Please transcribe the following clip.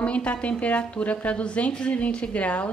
Aumentar a temperatura para 220 graus.